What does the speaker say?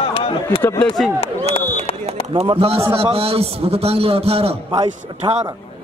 उत्कृष्ट placing. Number महासेना 22, भुकुपाङ्ली 18। 22-18।